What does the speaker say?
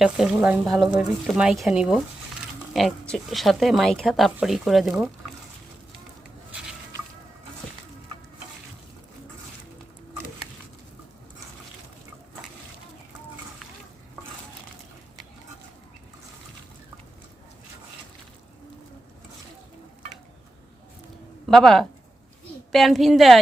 এটাকে হলো আমি ভালোভাবে একটু মাইখা নিব, একসাথে মাইখা তারপরেই করে দেব। বাবা প্যান ফিন দেয়।